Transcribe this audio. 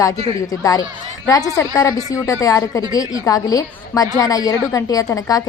ದುಡಿಯುತ್ತಿದ್ದಾರೆ. ರಾಜ್ಯ ಸರ್ಕಾರ ಬಿಸಿಯೂಟ ತಯಾರಕರಿಗೆ ಈಗಾಗಲೇ ಮಧ್ಯಾಹ್ನ 2 ಗಂಟೆಯ ತನಕ.